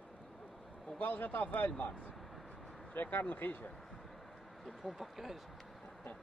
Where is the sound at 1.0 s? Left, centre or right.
Left.